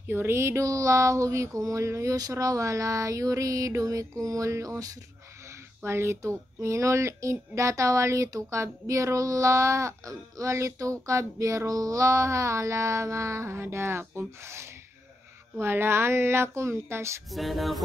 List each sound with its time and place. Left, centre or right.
0.0 s speech: right
2.3 s a sound: right
5.9 s speech: right
17.3 s music: centre